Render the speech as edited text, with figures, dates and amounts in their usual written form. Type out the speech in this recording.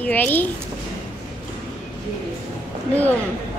You ready? Boom.